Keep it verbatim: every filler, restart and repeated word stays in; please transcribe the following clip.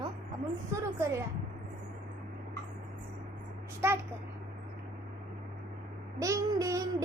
आपण सुरू करूया. स्टार्ट करा. डिंग डिंग.